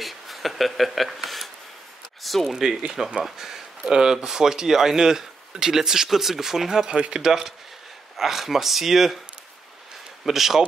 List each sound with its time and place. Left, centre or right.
0.0 s speech: centre
2.5 s speech: centre
6.9 s speech: centre
10.2 s speech: centre